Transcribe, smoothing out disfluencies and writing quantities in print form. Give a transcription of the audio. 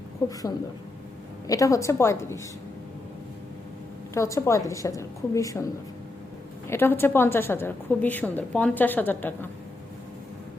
খুব সুন্দর। এটা হচ্ছে 35, এটা হচ্ছে 35,000, খুবই সুন্দর। এটা হচ্ছে 50,000, খুবই সুন্দর, 50,000 টাকা।